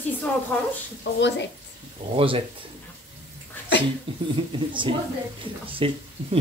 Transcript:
Saucisson en tranches. Rosette. Rosette. Si. Si. Si.